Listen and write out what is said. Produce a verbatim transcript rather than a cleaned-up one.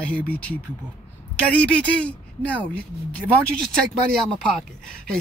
I hear E B T people. Got E B T? No. You, why don't you just take money out of my pocket? Hey.